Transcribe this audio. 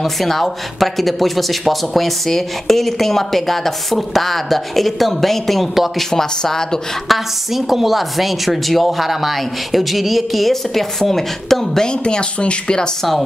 No final, para que depois vocês possam conhecer. Ele tem uma pegada frutada, ele também tem um toque esfumaçado, assim como o L'Aventure de Al Haramain. Eu diria que esse perfume também tem a sua inspiração.